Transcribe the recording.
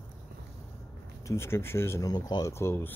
Two scriptures and I'm going to call it close.